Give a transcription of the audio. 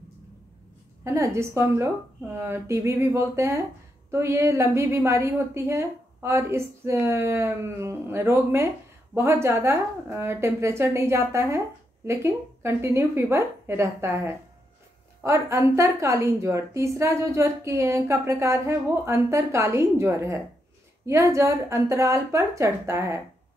है ना, जिसको हम लोग टीबी भी बोलते हैं। तो ये लंबी बीमारी होती है और इस रोग में बहुत ज़्यादा टेम्परेचर नहीं जाता है, लेकिन कंटिन्यू फीवर रहता है। और अंतरकालीन ज्वर, तीसरा जो ज्वर का प्रकार है वो अंतरकालीन ज्वर है। यह ज्वर अंतराल पर चढ़ता है।